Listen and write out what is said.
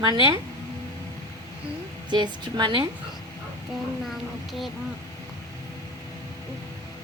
মানে? চেস্ট মানে? মানে কি?